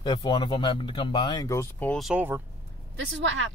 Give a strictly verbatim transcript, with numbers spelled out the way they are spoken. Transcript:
If one of them happened to come by and goes to pull us over. This is what happened.